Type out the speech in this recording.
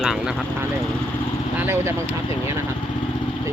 หลังนะครับช้าเร็วช้าเร็วจะบังคับอย่างเงี้ยนะครับ